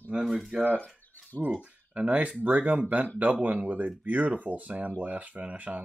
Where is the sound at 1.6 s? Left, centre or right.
Right.